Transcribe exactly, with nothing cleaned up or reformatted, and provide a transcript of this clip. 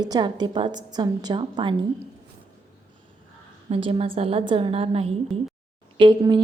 चार ते पाच चमचा पाणी, म्हणजे मसाला जळणार नाही. एक मिनिट.